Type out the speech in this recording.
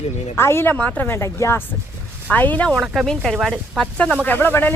അയില മാത്രം വേണ്ട, ഗ്യാസ്. അയില, ഉണക്കമീൻ, കരുവാട്, പച്ച നമുക്ക് എവിടെ വേണേലും.